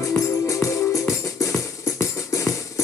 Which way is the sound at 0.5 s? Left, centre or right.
Left.